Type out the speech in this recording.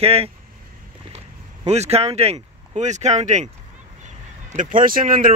Okay. Who's counting? Who is counting? The person on the